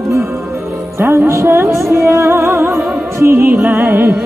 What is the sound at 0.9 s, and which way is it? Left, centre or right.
Music, right.